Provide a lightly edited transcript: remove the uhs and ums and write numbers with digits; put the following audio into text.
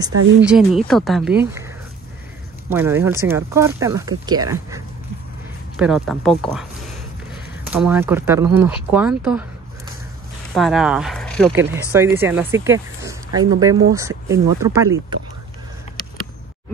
Está bien llenito también. Bueno, dijo el señor, corten los que quieran. Pero tampoco. Vamos a cortarnos unos cuantos para lo que les estoy diciendo. Así que ahí nos vemos en otro palito.